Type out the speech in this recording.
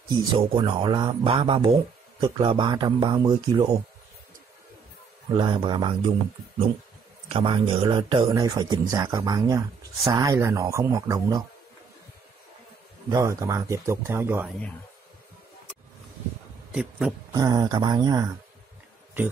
Chỉ số của nó là 334, tức là 330 kilo ohm là các bạn dùng đúng. Các bạn nhớ là trở này phải chính xác các bạn nha, sai là nó không hoạt động đâu. Rồi các bạn tiếp tục theo dõi nha. Tiếp tục các bạn nha. Trước.